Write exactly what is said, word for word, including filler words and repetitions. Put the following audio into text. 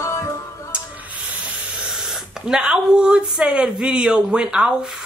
Now, I would say that video went off.